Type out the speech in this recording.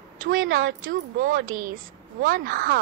Twin are two bodies, one heart.